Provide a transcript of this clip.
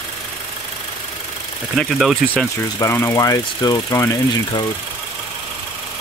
I connected the O2 sensors, but I don't know why it's still throwing the engine code.